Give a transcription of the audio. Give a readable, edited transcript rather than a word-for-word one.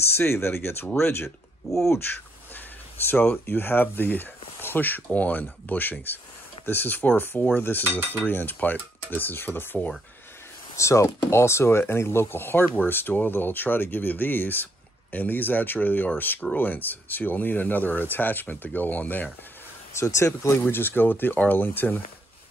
See that it gets rigid. Whoosh. So you have the push on bushings. This is for a 4, this is a 3-inch pipe. This is for the 4. So also at any local hardware store, they'll try to give you these, and these actually are screw-ins. So you'll need another attachment to go on there. So typically we just go with the Arlington.